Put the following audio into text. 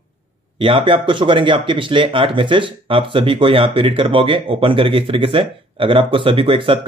यहाँ पे आपको शो करेंगे आपके पिछले 8 मैसेज, आप सभी को यहाँ पे रीड कर पाओगे ओपन करके इस तरीके से। अगर आपको सभी को एक साथ